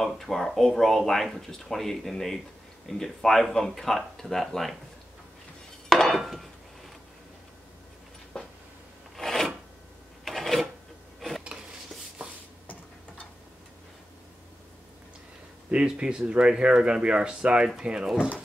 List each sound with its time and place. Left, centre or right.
0.2 s speech: centre
5.9 s a sound: centre
9.1 s filing: centre
11.1 s dishes: centre
15.7 s speech: right